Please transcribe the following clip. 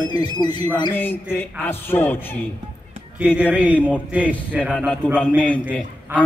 Ed esclusivamente a soci. Chiederemo tessera naturalmente.